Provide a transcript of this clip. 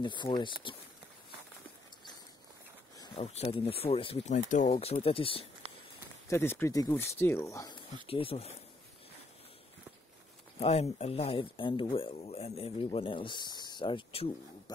The forest, outside in the forest with my dog, so that is pretty good still. Okay, so I'm alive and well, and everyone else are too.